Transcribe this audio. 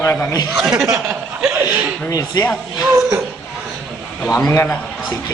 อะไรตอนนี้ ไม่มีเสียง ระวังมึงกันนะสี